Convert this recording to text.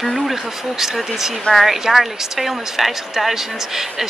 Bloedige volkstraditie waar jaarlijks 250.000